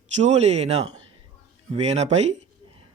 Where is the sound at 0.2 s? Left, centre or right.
Right.